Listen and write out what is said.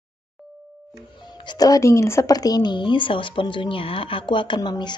Setelah dingin seperti ini, saus ponzunya aku akan memisahkan.